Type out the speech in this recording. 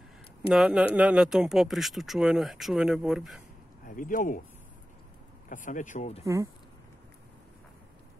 Na tom poprištu čuvene borbe. A vidi ovo, kad sam već ovde.